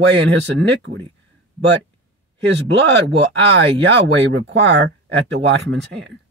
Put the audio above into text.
Away in his iniquity, but his blood will I, Yahweh, require at the watchman's hand.